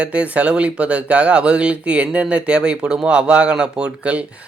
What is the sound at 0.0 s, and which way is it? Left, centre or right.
Speech, centre.